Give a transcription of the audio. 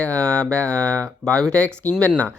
বায়োভিটা x কিনবেন না।